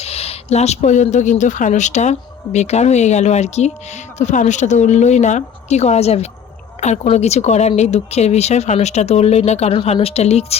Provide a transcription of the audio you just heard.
Last পর্যন্ত কিন্তু ফানুসটা বেকার হয়ে গেল আর কি। তো ফানুসটা তো উড়লোই না, কি করা যাবে, আর কোনো কিছু করার নেই, দুঃখের বিষয় ফানুসটা তো উড়লোই না, কারণ ফানুসটা লিক।